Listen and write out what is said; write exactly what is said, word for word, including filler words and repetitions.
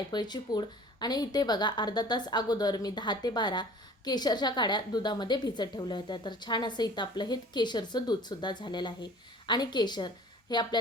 जायफळची पूड आणि इथे बघा अर्धा तास अगोदर मी दहा ते बारा केशरच्या काड्या दुधामध्ये भिजत ठेवल्या होत्या. तर छान असं इथं आपलं हे केशरचं दूधसुद्धा झालेलं आहे. आणि केशर हे आपल्याला.